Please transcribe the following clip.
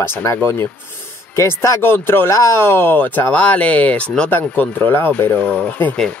Pasa nada, coño. Que está controlado, chavales. No tan controlado, pero...